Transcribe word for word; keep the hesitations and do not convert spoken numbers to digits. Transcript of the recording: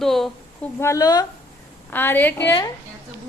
খুব ভালো। আর একে?